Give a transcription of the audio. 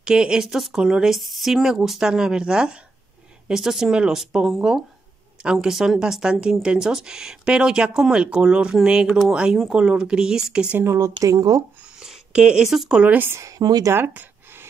Que estos colores sí me gustan, la verdad. Estos sí me los pongo, aunque son bastante intensos, pero ya como el color negro, hay un color gris que ese no lo tengo, que esos colores muy dark.